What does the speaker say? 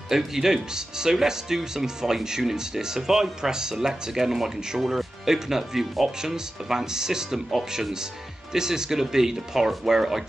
Okie dokes. So let's do some fine tuning to this. If I press select again on my controller, open up view options, advanced system options, this is going to be the part where I